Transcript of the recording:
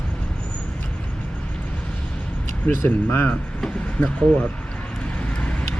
วิเซนมา แมคโครครับ